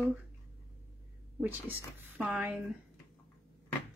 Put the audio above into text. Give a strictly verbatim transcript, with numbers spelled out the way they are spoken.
Which is fine.